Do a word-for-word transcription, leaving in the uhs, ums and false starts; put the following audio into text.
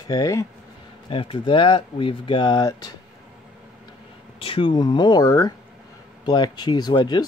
Okay, after that we've got two more black cheese wedges.